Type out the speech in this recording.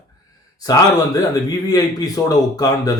Sir வந்து அந்த விவிஐபிஸோட உட்கார்ந்தது.